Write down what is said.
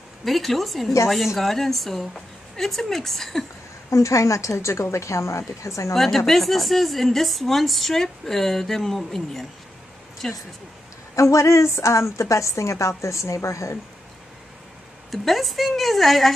Very close in Hawaiian Gardens, so it's a mix. I'm trying not to jiggle the camera because I know. But the businesses in this one strip, they're more Indian. Just this one. And what is the best thing about this neighborhood? The best thing is I